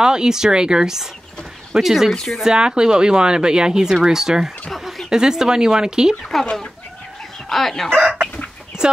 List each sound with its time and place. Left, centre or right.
0.0 s speech: centre
2.4 s speech: right
4.6 s a sound: centre
5.1 s speech: centre
6.4 s speech: centre
7.4 s speech: centre
7.9 s chicken: right
8.8 s speech: centre